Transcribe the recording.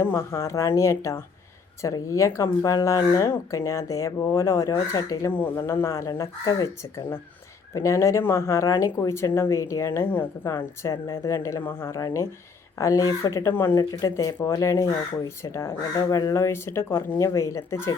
മഹാറാണി കേട്ടോ. ചെറിയ കമ്പളാണ് ഒക്കെ. ഞാൻ അതേപോലെ ഓരോ ചട്ടിയിലും മൂന്നെണ്ണം നാലെണ്ണം ഒക്കെ വെച്ചിക്കണം. അപ്പം ഞാനൊരു മഹാറാണി കുഴിച്ചിടുന്ന വീഡിയോ ആണ് നിങ്ങൾക്ക് കാണിച്ചു തരുന്നത്. ഇത് കണ്ടില്ലേ മഹാറാണി? ആ ലീഫ് ഇട്ടിട്ട് മണ്ണിട്ടിട്ട് ഇതേപോലെയാണ് ഞാൻ കുഴിച്ചിടുക. അങ്ങോട്ട് വെള്ളം ഒഴിച്ചിട്ട് കുറഞ്ഞ വെയിലത്ത് ചെടി.